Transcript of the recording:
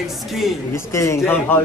Skiing. Skiing. How